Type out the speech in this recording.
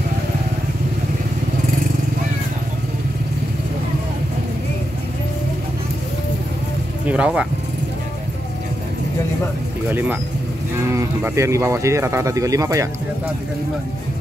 Ini berapa, Pak? 35. 35. Berarti yang di bawah sini rata-rata 35, Pak ya? Rata 35.